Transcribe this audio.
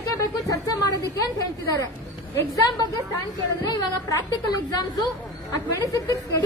ಬೇಕು ಚರ್ಚೆ ಮಾಡೋದಕ್ಕೆ ಅಂತ ಹೇಳ್ತಿದ್ದಾರೆ. ಎಕ್ಸಾಮ್ ಬಗ್ಗೆ ಸ್ಟ್ಯಾಂಡ್ ಕೇಳಿದ್ರೆ ಇವಾಗ ಪ್ರಾಕ್ಟಿಕಲ್ ಎಕ್ಸಾಮ್ಸ್ 26.